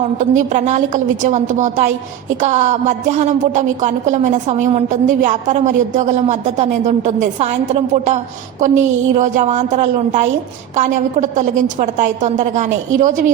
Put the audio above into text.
ఉంటుంది. ప్రణాళికలు విజయవంతమవుతాయి. ఇక మధ్యాహ్నం పూట మీకు అనుకూలమైన సమయం ఉంటుంది. వ్యాపారం మరియు ఉద్యోగాల మద్దతు అనేది ఉంటుంది. సాయంత్రం పూట కొన్ని ఈరోజు అవాంతరాలు ఉంటాయి, కానీ అవి కూడా తొలగించబడతాయి తొందరగానే. ఈరోజు మీ